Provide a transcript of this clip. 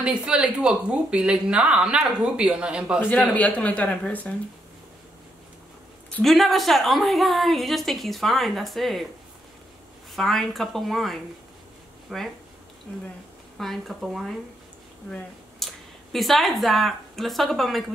They feel like you a groupie. Like, nah, I'm not a groupie or nothing. But you don't be acting like that in person. You never said, oh my God, you just think he's fine. That's it. Fine cup of wine. Right? Right. Fine cup of wine. Right. Besides that, let's talk about Michael.